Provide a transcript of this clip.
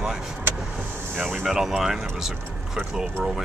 Life. Yeah, we met online. It was a quick little whirlwind.